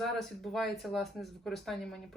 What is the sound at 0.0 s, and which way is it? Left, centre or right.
Speech, centre.